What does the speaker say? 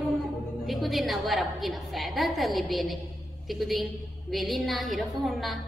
ތިކުދިންނަށް ވަރަށް ގިނަ ފައިދާތައް ލިބޭނެ. ތިކުދިން ވެލިންނާ ހިރަފުހުންނާ.